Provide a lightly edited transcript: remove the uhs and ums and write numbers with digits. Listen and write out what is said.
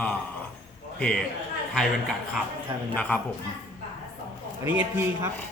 เพจไทยแวนการ์ดครับนะครับผม อันนี้ SP ครับ